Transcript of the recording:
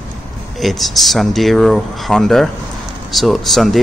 It's Sandero Honda. So Sandero.